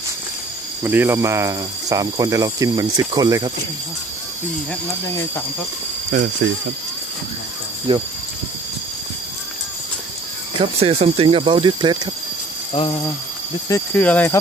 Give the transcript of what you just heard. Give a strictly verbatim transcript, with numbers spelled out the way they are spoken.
วันนี้เรามาสามคนแต่เรากินเหมือนสิบคนเลยครับ สี่ฮะนับยังไงสามครับ เออสี่ครับโยครับ say something about this place ครับ เอ่อ this place คืออะไรครับ